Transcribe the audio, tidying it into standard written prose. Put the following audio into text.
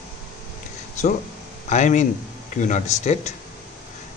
So I am in Q0 state.